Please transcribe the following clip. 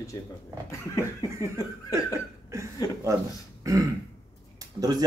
Чай попью. Ладно. Друзья.